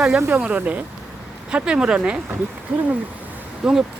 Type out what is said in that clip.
연병을 하네. 발뺌을 하네. 그러면 농협.